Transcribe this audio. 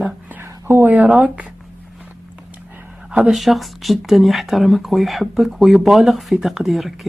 هو يراك، هذا الشخص جدا يحترمك ويحبك ويبالغ في تقديرك.